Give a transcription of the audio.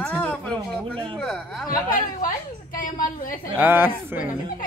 Ah, pero por la película. Ah, pero igual cae mal ese. Ah, sí.